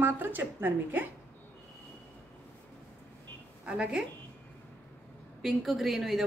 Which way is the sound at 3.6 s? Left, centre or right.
Centre.